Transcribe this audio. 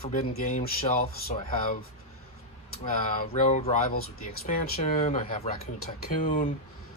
Forbidden Games shelf, so I have Railroad Rivals with the expansion, I have Raccoon Tycoon.